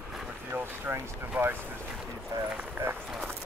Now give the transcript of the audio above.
With the old strange device Mr. Keith has. Excellent.